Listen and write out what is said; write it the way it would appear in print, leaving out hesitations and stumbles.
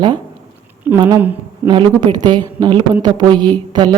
మనం నలుగు పెడితే నలుపంతా పోయి తెల్ల.